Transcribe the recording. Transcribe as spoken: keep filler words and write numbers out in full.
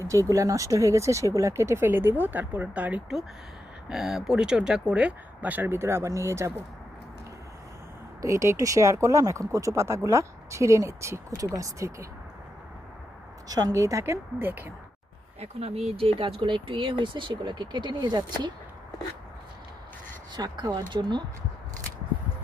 যেগুলা নষ্ট হয়ে গেছে সেগুলা কেটে ফেলে দিব, তারপর তার একটু পরিচর্যা করে বাসার ভিতরে আবার নিয়ে যাব। তো এটা একটু শেয়ার করলাম। এখন কচু পাতাগুলা ছিঁড়ে নিচ্ছি কচু গাছ থেকে, সঙ্গেই থাকেন, দেখেন। এখন আমি যে গাছগুলো একটু ইয়ে হয়েছে সেগুলোকে কেটে নিয়ে যাচ্ছি শাক খাওয়ার জন্য।